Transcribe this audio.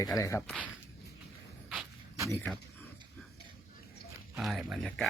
ก็ได้ครับ นี่ครับ ป้ายบรรยากาศ